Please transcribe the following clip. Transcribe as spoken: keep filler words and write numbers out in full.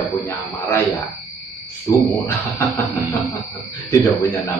Punya amarah ya dungu lah. Hmm. Tidak punya.